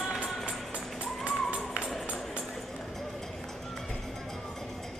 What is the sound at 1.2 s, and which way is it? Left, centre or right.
Music, right.